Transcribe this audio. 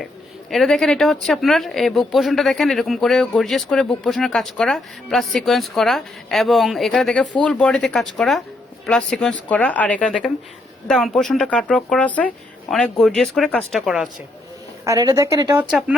এটা দেখেন, এটা হচ্ছে আপনার এই বুক পোর্শনটা দেখেন, এরকম করে গর্জিয়াস করে বুক পোর্শনে কাজ করা প্লাস সিকোয়েন্স করা, এবং এখানে দেখেন ফুল বডিতে কাজ করা প্লাস সিকোয়েন্স করা। আর এখানে দেখেন ডাউন পোর্শনটা কাটওয়ার্ক করা আছে, অনেক গর্জিয়াস করে কাজটা করা আছে। আর এটা দেখেন, এটা হচ্ছে আপনার।